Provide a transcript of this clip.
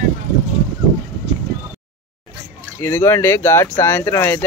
ఇదిగోండి ఘాట్ సాయంత్రం అయితే.